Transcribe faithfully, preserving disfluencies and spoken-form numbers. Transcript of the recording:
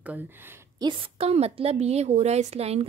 इसका मतलब ये हो रहा है इस लाइन।